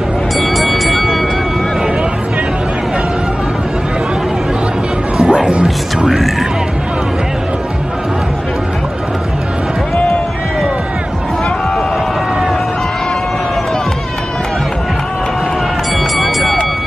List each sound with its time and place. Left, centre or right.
0.4 s music: centre
5.1 s music: right
6.0 s music: centre
16.2 s vehicle: centre